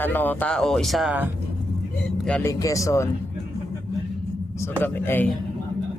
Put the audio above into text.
Ano, tao, isa. Galing Quezon. So kami ay.